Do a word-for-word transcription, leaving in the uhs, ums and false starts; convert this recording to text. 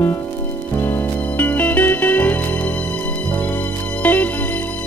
(no speech)